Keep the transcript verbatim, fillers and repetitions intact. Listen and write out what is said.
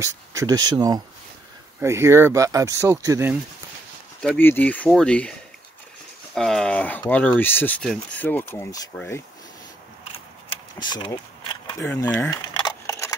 Traditional right here, but I've soaked it in W D forty uh, water resistant silicone spray. So they're in there.